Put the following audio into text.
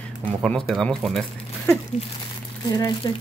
A lo mejor nos quedamos con este. Era este.